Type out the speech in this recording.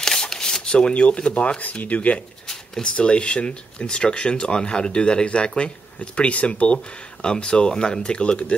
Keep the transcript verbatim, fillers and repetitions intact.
So when you open the box, you do get installation instructions on how to do that exactly. It's pretty simple, um, so I'm not gonna take a look at this.